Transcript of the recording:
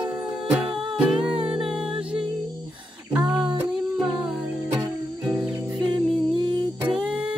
Énergie animale, féminité.